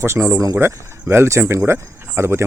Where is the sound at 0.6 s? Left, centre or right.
Right.